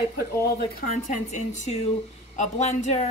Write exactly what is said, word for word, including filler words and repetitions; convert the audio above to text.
I put all the contents into a blender.